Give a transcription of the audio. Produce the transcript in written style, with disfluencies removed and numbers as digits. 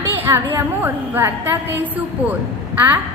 આવ્યા મોર, વાર્તા કહીશું પોર. આ.